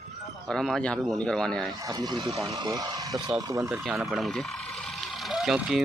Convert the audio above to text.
और हम आज यहाँ पे बोनी करवाने आए अपनी पूरी दुकान को, तब शॉप को बंद करके आना पड़ा मुझे, क्योंकि।